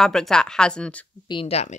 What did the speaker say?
Fabric that hasn't been damaged.